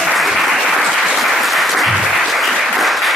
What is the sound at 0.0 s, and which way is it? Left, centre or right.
Applause, centre.